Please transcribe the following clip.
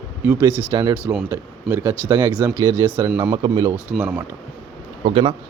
UPSC స్టాండర్డ్స్లో ఉంటాయి. మీరు ఖచ్చితంగా ఎగ్జామ్ క్లియర్ చేస్తారని నమ్మకం మీలో వస్తుందన్నమాట. ఓకేనా?